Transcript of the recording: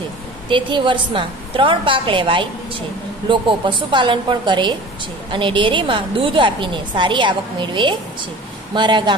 તેથી વર્ષમાં ત્રણ પાક લેવાય છે. લોકો પશુપાલન પણ કરે છે અને ડેરીમાં દૂધ આપીને સારી આવક મેળવે છે. મારા ગામ.